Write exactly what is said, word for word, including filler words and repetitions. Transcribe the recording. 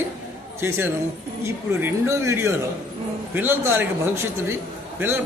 చేశాను. ఇప్పుడు రెండో వీడియోలో పిల్లల తాలూకా భవిష్యత్తుని, పిల్లల.